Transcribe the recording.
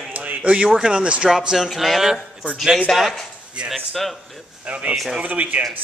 Oh, you working on this Drop Zone Commander for J-Back? Yes. Next up. Yep. That'll be over the weekend.